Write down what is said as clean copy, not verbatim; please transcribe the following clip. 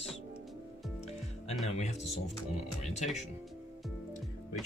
And now we have to solve corner orientation, which